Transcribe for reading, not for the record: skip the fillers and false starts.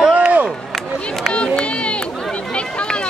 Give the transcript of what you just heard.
Go! Keep going!